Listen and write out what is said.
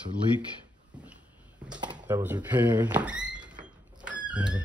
A leak that was repaired.